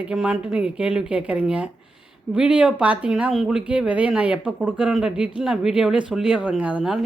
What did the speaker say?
கிடைக்குமான்ட்டு நீங்கள் கேள்வி கேட்குறீங்க. வீடியோ பார்த்தீங்கன்னா உங்களுக்கே விதையை நான் எப்போ கொடுக்குறேன்ற டீட்டெயில் நான் வீடியோவிலே சொல்லிடுறேங்க. அதனால்.